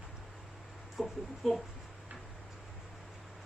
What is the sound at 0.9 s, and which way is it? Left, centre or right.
Speech, centre.